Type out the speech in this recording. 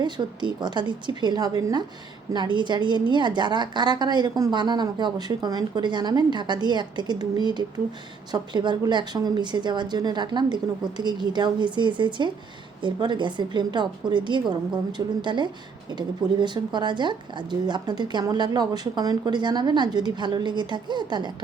সত্যি কথা দিচ্ছি, ফেল হবেন না। নাড়িয়ে চাড়িয়ে নিয়ে, আর যারা কারা কারা এরকম বানান আমাকে অবশ্যই কমেন্ট করে জানাবেন। ঢাকা দিয়ে 1 থেকে 2 মিনিট একটু সব ফ্লেভারগুলো একসঙ্গে মিশে যাওয়ার জন্য রাখলাম। দেখুন উপর থেকে ঘিটাও ভেসে এসেছে। এরপরে গ্যাসের ফ্লেমটা অফ করে দিয়ে গরম গরম চলুন তাহলে এটাকে পরিবেশন করা যাক। আর যদি আপনাদের কেমন লাগলো অবশ্যই কমেন্ট করে জানাবেন। আর যদি ভালো লেগে থাকে তাহলে একটা